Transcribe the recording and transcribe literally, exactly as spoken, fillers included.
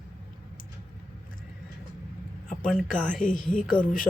आपण काहीही करू शकतो.